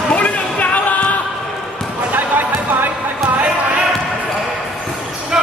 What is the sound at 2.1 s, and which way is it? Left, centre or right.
Basketball bounce, right.